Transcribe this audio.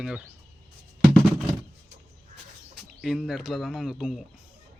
இந்த இடத்துல தான் நாங்கள் தூங்குவோம்.